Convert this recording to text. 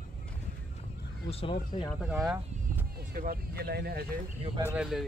उस स्लोप से यहाँ तक आया, उसके बाद ये लाइन ऐसे यूँ पैरेलल ले ली।